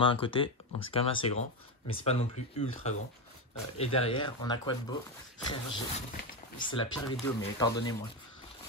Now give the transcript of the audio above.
Un côté, donc c'est quand même assez grand, mais c'est pas non plus ultra grand. Et derrière, on a quoi de beau? Frère, c'est la pire vidéo, mais pardonnez-moi.